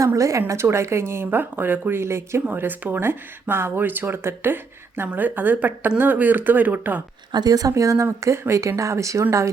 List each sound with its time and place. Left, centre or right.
0.0 s a woman's voice: right
7.3 s speech: right
7.7 s speech: right